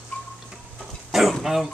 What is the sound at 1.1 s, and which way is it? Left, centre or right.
Speech, centre.